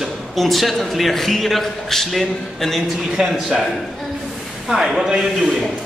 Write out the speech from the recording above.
Ontzettend leergierig, slim en intelligent zijn. Hi, what are you doing?